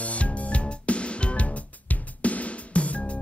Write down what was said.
(no speech)